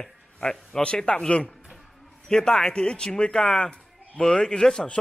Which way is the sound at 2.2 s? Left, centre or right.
Centre.